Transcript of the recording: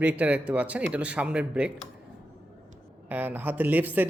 ব্রেকটা দেখতে পাচ্ছেন, এটা হলো সামনের ব্রেক। অ্যান্ড হাতে লেফট সাইড।